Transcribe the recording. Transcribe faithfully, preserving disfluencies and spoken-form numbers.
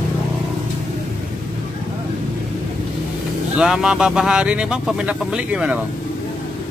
Selama beberapa hari ini Bang, peminat pembeli gimana Bang?